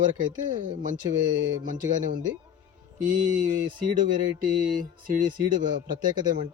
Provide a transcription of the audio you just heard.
వరకు అయితే మంచిగానే ఉంది. ఈ seed variety seed ప్రత్యేకత ఏమంటే.